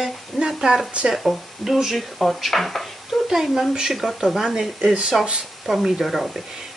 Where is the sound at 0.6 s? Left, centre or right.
Right.